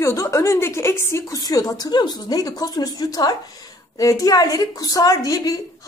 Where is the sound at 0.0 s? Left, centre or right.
Left.